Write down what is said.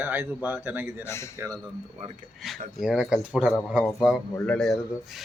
ಆಯ್ತು ಬಾ, ಚೆನ್ನಾಗಿದ್ದೀರಾ ಅಂತ ಕೇಳೋದೊಂದು ವಾಡಿಕೆ. ಏನೇನೋ ಕಲ್ತ್ಬಿಟ್ಟಾರಪ್ಪ ನಮ್ಮಪ್ಪ, ಒಳ್ಳೊಳ್ಳೆ ಯಾವ್ದು.